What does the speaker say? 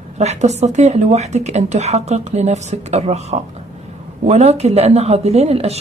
راح تستطيع لوحدك أن تحقق لنفسك الرخاء، ولكن لأن هذين.